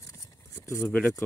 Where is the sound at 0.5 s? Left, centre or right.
Left.